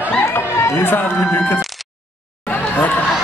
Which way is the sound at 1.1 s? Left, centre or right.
Left.